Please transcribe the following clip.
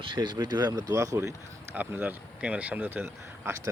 শেষ ভিডিও হয়, আমরা দোয়া করি আপনি তার ক্যামেরার সামনে যাতে আসতে।